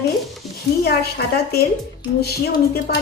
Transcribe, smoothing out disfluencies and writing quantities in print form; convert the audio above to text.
ঘি আর সাদা তেল মিশিয়েও নিতে পারেন।